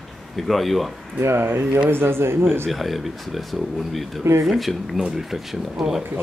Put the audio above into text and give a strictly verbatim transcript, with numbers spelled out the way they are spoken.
They growl at you ah. Yeah, he always does that. You know, A bit higher a bit, so that so it won't be the Play again? reflection, no reflection of the light. Oh, okay.